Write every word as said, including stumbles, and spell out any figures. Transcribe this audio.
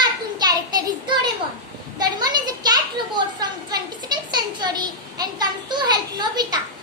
Cartoon character is Doraemon. Doraemon is a cat robot from twenty-second century and comes to help Nobita.